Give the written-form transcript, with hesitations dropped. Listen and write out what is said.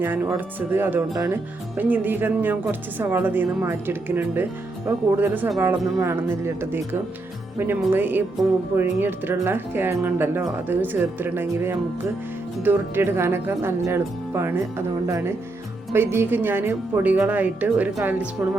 ഞാൻ ഉടച്ചത്, അതുകൊണ്ടാണ്. അപ്പം ഇനി ഇതിലേക്ക് ഞാൻ കുറച്ച് സവാള ഇതിൽ നിന്ന് മാറ്റിയെടുക്കുന്നുണ്ട്. അപ്പോൾ കൂടുതൽ സവാള ഒന്നും വേണമെന്നില്ല കേട്ടോ ഇതിലേക്ക്. അപ്പം നമ്മൾ ഈ പുഴുങ്ങിയെടുത്തിട്ടുള്ള കിഴങ്ങുണ്ടല്ലോ, അത് ചേർത്തിട്ടുണ്ടെങ്കിൽ നമുക്ക് ഇത് ഉരുട്ടിയെടുക്കാനൊക്കെ നല്ല എളുപ്പമാണ്, അതുകൊണ്ടാണ്. അപ്പോൾ ഇതിലേക്ക് ഞാൻ പൊടികളായിട്ട് ഒരു 1/4 ടീസ്പൂൺ.